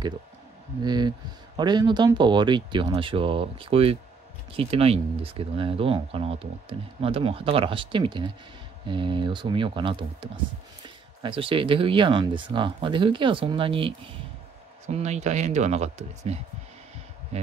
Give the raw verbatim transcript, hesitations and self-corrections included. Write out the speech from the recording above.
けど。で、あれのダンパー悪いっていう話は聞こえ、聞いてないんですけどね、どうなのかなと思ってね。まあでも、だから走ってみてね、えー、様子を見ようかなと思ってます。はい、そしてデフギアなんですが、まあ、デフギアはそんなに、そんなに大変ではなかったですね。